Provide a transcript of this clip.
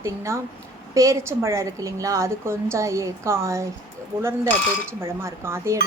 பார்த்திங்கன்னா பேரிச்சம்பழம் இருக்குது இல்லைங்களா, அது கொஞ்சம் உலர்ந்த பேரிச்சம்பழமாக இருக்கும், அதை.